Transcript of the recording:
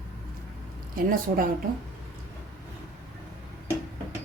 எண்ணெய் சூடாகட்டும்.